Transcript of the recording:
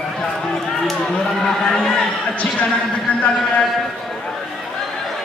2 run बनाएंगे। अच्छी running.